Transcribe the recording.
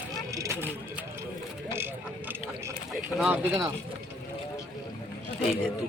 না, দেখে না। এই যে।